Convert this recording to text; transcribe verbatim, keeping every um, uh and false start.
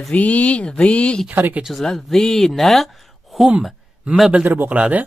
Zi, zi ikki harakat cho'ziladi. Zina hum, m bildirib o'qiladi.